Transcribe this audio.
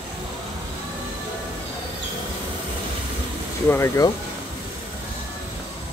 You wanna go?